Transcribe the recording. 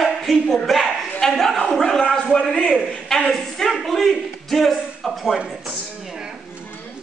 People back, and they don't realize what it is. And it's simply disappointments. Yeah.